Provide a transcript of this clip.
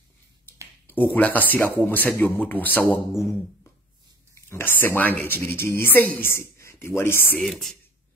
Okulakasira kw'omusajja omutuusa waggulu nga ssemwange ekibiri kiyiiseyiise, tewali ssente.